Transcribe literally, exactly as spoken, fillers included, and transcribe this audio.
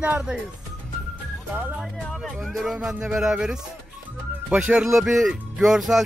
Neredeyiz? Önder Öğmen'le beraberiz. Başarılı bir görsel.